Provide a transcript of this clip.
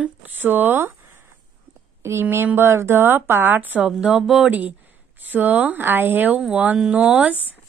So remember the parts of the body. So I have one nose.